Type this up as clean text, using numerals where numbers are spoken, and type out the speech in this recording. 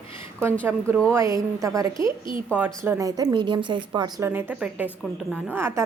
కొంచెం గ్రో అయ్యేంత వరకు ఈ పాట్స్లోనైతే, మీడియం సైజ్ పాట్స్లోనైతే పెట్టేసుకుంటున్నాను. ఆ తర్వాత.